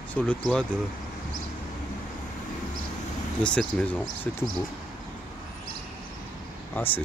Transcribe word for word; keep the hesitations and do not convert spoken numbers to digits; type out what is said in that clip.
Sur le toit de, de cette maison. C'est tout beau. Ah, c'est